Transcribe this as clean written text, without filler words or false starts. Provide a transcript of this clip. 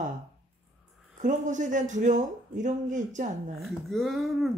그런 것에 대한 두려움 이런 게 있지 않나요? 그거는.